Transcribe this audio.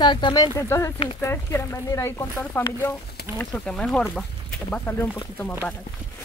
Exactamente, entonces si ustedes quieren venir ahí con todo el familión, mucho que mejor va. Les va a salir un poquito más barato.